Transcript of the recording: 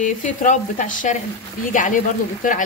في تراب بتاع الشارع بيجي عليه برضو بيطير.